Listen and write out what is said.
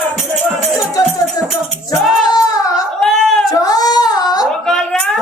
చ, చ, చ, చ, చ. చ.